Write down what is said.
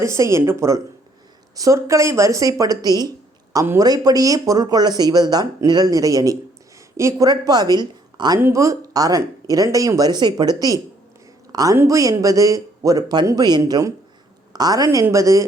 வரிசை என்று பொருள். சொற்களை வரிசைப்படுத்தி அம்முறைப்படியே பொருள் கொள்ள செய்வதுதான் நிரல் நிறை அணி. இக்குறட்பாவில் அன்பு, அறன் இரண்டையும் வரிசைப்படுத்தி அன்பு என்பது ஒரு பண்பு என்றும் அறன் என்பது